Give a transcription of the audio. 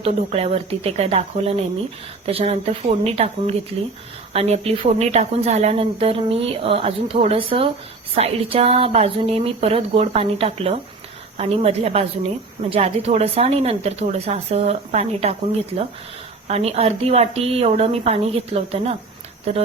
तो ढोकळ्यावरती, ते काय दाखवलं नाही मी. त्याच्यानंतर फोडणी टाकून घेतली आणि आपली फोडणी टाकून झाल्यानंतर मी अजून थोडंसं साईडच्या बाजूने मी परत गोड पाणी टाकलं आणि मधल्या बाजूने, म्हणजे आधी थोडंसं आणि नंतर थोडंसं असं पाणी टाकून घेतलं. आणि अर्धी वाटी एवढं मी पाणी घेतलं होतं ना, तर.